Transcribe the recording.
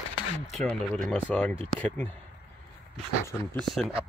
Tja, und da würde ich mal sagen, die Ketten, die sind schon ein bisschen ab.